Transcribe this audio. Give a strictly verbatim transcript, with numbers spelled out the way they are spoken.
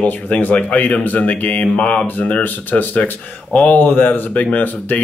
For things like items in the game, mobs and their statistics. All of that is a big massive data.